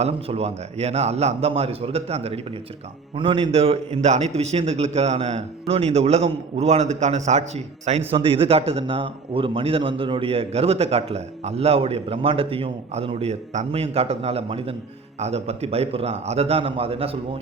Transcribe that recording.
சொல்லுவாங்க. ஏன்னா அல்லாஹ் அந்த மாதிரி சொர்க்கத்தை அங்கே ரெடி பண்ணி வச்சிருக்கான். இன்னொன்று இந்த அனைத்து விஷயங்களுக்கான இன்னொன்று இந்த உலகம் உருவானதுக்கான சாட்சி சயின்ஸ் வந்து இது காட்டுதுன்னா, ஒரு மனிதன் வந்து கர்வத்தை காட்டல, அல்லாஹ்வுடைய பிரம்மாண்டத்தையும் அதனுடைய தன்மையும் காட்டுறதுனால மனிதன் அதை பற்றி பயப்படுறான். அதை தான் நம்ம அதை என்ன சொல்லுவோம்?